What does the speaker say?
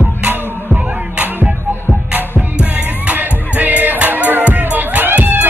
Baggy sweatpants and the Reeboks.